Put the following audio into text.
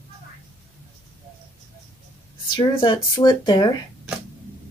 through that slit there.